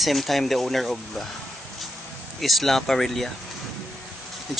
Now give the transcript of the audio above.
Same time, the owner of Isla Parilla.